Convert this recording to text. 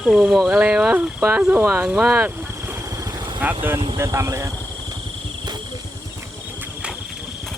โหหมอกอะไรวะฟ้าสว่างมาก ครับเดินเดินตามมาเลยครับ